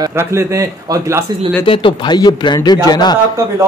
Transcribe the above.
रख लेते हैं और ग्लासेस ले लेते हैं। तो भाई ये ब्रांडेड जो है ना, आपका व्लॉग।